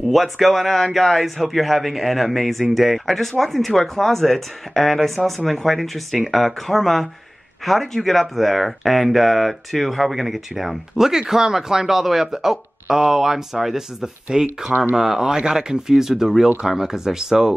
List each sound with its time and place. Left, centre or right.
0.1 s speech: centre